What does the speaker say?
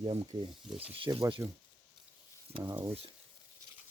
Ямки. Десь іще бачив. Ага, ось.